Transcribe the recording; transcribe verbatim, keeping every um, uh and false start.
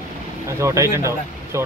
ഷോർട്ടായിട്ടുണ്ടാവും.